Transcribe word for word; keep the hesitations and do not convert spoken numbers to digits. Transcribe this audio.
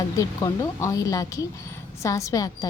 ತೆಗೆದಿಟ್ಕೊಂಡು oil ಹಾಕಿ ಸಾಸಿವೆ ಹಾಕ್ತಾ.